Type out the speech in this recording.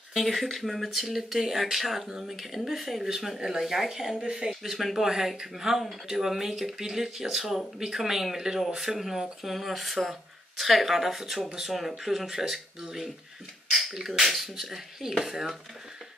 Mega hyggeligt med Mathilde, det er klart noget, man kan anbefale, hvis man, eller jeg kan anbefale, hvis man bor her i København. Det var mega billigt. Jeg tror, vi kom af med lidt over 500 kroner for tre retter for to personer, plus en flaske hvidvin. Hvilket jeg synes er helt fair.